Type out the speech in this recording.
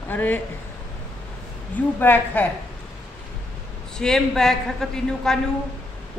अरे you back है, same back है कति न्यू का न्यू।